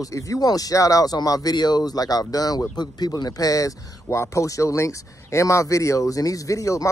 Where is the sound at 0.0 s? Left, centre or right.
Left.